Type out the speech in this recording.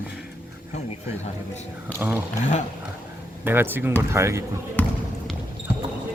형 목소리 다 해보시죠. 어. 내가 찍은 걸 다 알겠군.